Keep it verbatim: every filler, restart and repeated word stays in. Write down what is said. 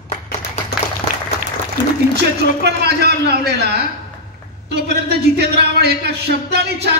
तुम्ही तीनशे चोपन्न माझ्यावर लावलेला, तोपर्यंत जितेंद्र आव्हाड एका शब्दाने चार.